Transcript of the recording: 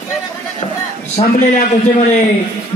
संपलेल्या कुस्तीमध्ये.